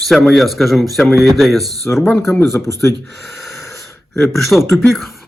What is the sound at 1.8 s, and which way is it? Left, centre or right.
Speech, left.